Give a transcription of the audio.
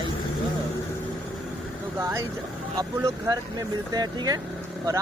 तो गाइस आप लोग घर में मिलते हैं, ठीक है। और।